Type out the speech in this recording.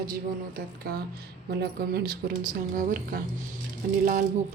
भाजी बनवतात का? मला कमेंट्स करून सांगा बरं का. आणि लाल भोपळा.